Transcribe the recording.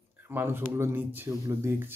মানুষ ওগুলো নিচ্ছে, ওগুলো দেখছে।